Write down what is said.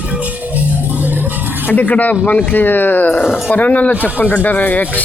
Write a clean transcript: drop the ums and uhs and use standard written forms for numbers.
అంటే ఇక్కడ మనకి పురాణాల్లో చెప్పుకుంటుంటారు.